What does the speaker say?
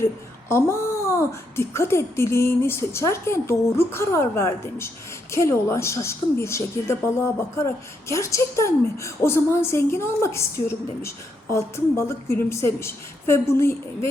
Ama dikkat et, dileğini seçerken doğru karar ver demiş. Keloğlan şaşkın bir şekilde balığa bakarak gerçekten mi? O zaman zengin olmak istiyorum demiş. Altın balık gülümsemiş ve.